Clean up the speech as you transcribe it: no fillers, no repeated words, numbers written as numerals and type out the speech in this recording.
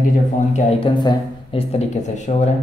जो फ़ोन के आइकन्स हैं इस तरीके से शो हो रहे हैं।